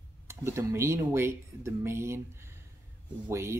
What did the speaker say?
But the main way